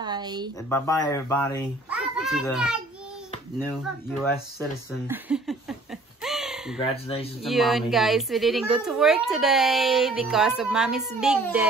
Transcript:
Bye. Bye-bye, everybody. To the new U.S. citizen. Congratulations to Mommy. Yun, Guys, we didn't go to work today because of Mommy's big day.